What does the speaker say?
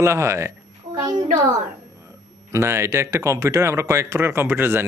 বলা হয়? না, এটা একটা কম্পিউটার। আমরা কয়েক প্রকার কম্পিউটার জানি।